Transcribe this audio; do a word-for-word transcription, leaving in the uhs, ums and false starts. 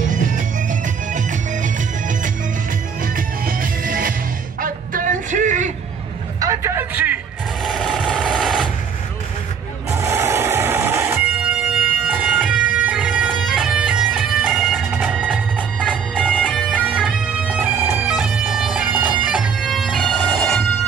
Attentie! Attentie!